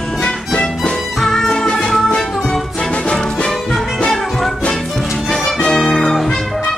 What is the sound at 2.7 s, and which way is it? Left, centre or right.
Music, left.